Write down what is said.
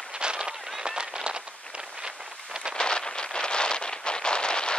(no speech)